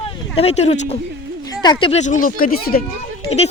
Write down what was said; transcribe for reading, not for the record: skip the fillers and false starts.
Давайте ручку. Так, ти будеш голубка, іди сюди. Іди.